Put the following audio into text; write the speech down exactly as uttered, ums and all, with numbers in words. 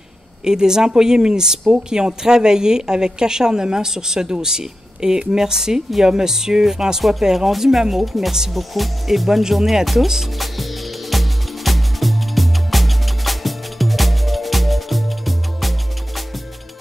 Et des employés municipaux qui ont travaillé avec acharnement sur ce dossier. Et merci, il y a monsieur François Perron du Mamo. Merci beaucoup et bonne journée à tous.